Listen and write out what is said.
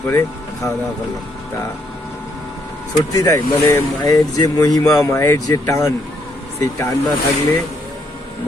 করে খাওয়া দাওয়া করলাম। তা সত্যি তাই, মানে মায়ের যে মহিমা, মায়ের যে টান, সেই টান না থাকলে।